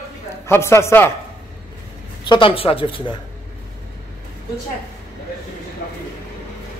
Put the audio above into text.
Hapsasa. Co tam trzeba, dziewczyna? Do trzech.